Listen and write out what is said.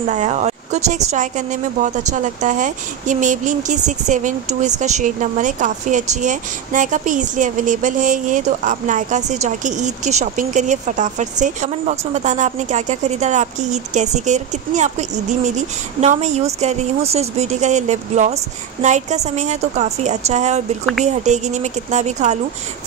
आया और कुछ एक ट्राई करने में बहुत अच्छा लगता है। ये मेबलिन की 672 इसका शेड नंबर है, काफ़ी अच्छी है। नायका पे ईज़िली अवेलेबल है ये, तो आप नायका से जाके ईद की शॉपिंग करिए फटाफट से। कमेंट बॉक्स में बताना आपने क्या क्या ख़रीदा और आपकी ईद कैसी गई और कितनी आपको ईदी मिली। नाउ मैं यूज़ कर रही हूँ स्विस ब्यूटी का ये lip gloss. Night का समय है तो काफ़ी अच्छा है और बिल्कुल भी हटेगी नहीं, मैं कितना भी खा लूँ।